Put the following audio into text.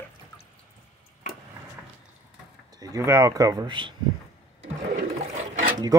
Take your valve covers. You're